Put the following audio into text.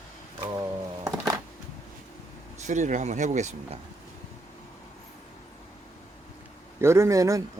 수리를 한번 해보겠습니다. 여름에는